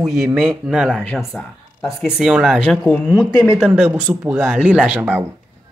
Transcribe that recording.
Fouye men nan lajan sa. Paske se yon lajan ke w moute met anndan bous ou pou rale lajan ba ou.